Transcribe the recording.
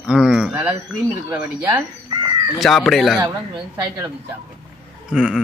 அதனால அது க்ரீம் இருக்கிறபடியால் சாப்பிடலாம். சைட்டில் வச்சு சாப்பிடும். ம்.